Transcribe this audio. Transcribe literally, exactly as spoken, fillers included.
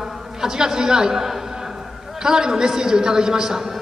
はちがつ以外、かなりのメッセージをいただきました。